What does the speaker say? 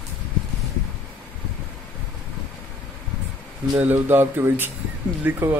ले लो दाब के बैठी लिखो।